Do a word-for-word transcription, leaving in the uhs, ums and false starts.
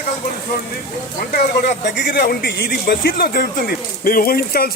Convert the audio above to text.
కూడా చూడండి, వంటకాలు కూడా దగ్గరగా ఉండి ఇది మసీదులో జరుగుతుంది. మీరు ఊహించాల్సి.